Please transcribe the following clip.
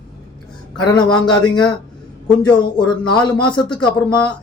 கடனை வாங்காதீங்க. கொஞ்சம் ஒரு 4 மாதத்துக்கு அப்புறமா.